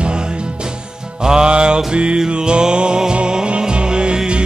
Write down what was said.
I'll be lonely.